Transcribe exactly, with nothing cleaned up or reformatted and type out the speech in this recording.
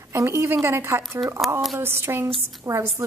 I'm even gonna cut through all those strings where I was